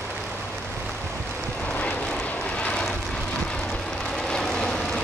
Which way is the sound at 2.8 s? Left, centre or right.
Centre.